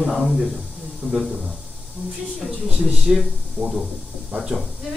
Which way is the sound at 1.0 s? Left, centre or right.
Centre.